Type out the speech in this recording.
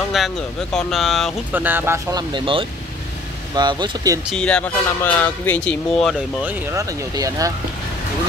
Nó ngang ngửa với con Husqvarna 365 đời mới. Và với số tiền chi ra 365 quý vị anh chị mua đời mới thì rất là nhiều tiền ha. Thì quý